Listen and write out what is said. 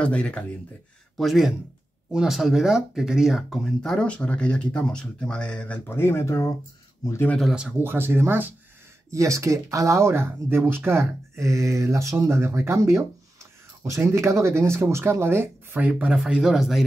De aire caliente. Pues bien, una salvedad que quería comentaros, ahora que ya quitamos el tema del polímetro, multímetro, las agujas y demás, y es que a la hora de buscar la sonda de recambio, os he indicado que tenéis que buscar la de para freidoras de aire.